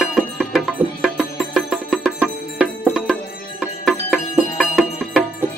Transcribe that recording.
(no speech)